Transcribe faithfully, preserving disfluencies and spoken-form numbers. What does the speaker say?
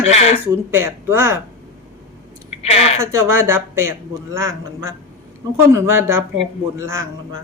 ก็ใส่ศูนย์แปดตัว แต่ว่าเขาจะว่าดับแปดบนล่างมันว่าบางคนเหมือนว่าดับหกบนล่างมันว่า